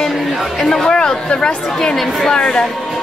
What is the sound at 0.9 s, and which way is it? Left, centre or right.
Speech, left.